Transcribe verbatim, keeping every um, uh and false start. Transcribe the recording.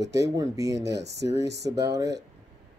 But they weren't being that serious about it.